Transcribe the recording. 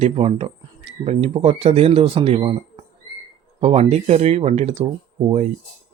പോകണ്ടോ. അപ്പം ഇനിയിപ്പോൾ കുറച്ചധികം ദിവസം ലീവാണ്. അപ്പോൾ വണ്ടി കയറി വണ്ടി എടുത്തു പോവായി.